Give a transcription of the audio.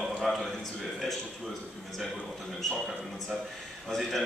Operator hin zu der if-Else-Struktur, das gefiel mir sehr gut, auch dass er einen Shortcut benutzt hat. Was ich dann